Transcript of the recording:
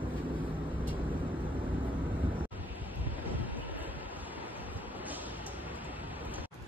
(no speech)